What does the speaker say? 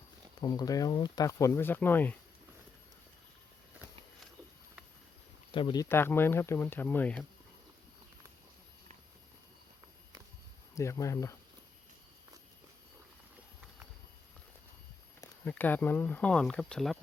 ผมก็เลยเอาตากฝนไว้สักหน่อย แต่บ่ดีตากเมินครับ เดี๋ยวมันจะเมื่อยครับ เรียกมาครับเนาะ อากาศมันฮ้อนครับ สลับ